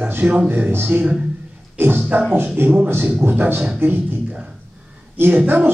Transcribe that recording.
De decir, estamos en una circunstancia crítica. Y estamos